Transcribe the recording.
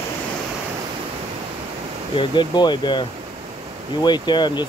You're a good boy, Bear. You wait there, I'm just